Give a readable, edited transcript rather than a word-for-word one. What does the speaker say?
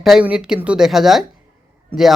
একটা ইউনিট কিন্তু দেখা যায় যে।